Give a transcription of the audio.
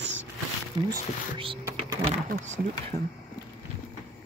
Newspapers. Wonderful solution.